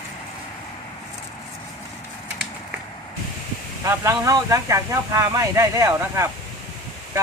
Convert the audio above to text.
ครับหลังจากที่เราพาไม้ได้แล้วนะครับ